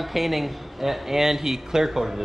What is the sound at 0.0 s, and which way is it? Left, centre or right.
Speech, centre.